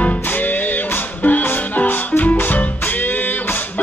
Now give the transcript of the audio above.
Hey, what's the matter now? Hey, what's the